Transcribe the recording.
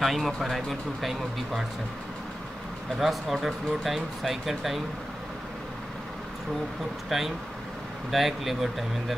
Time of arrival to time of departure, rush order flow time, cycle time, throughput time, direct labor time, and the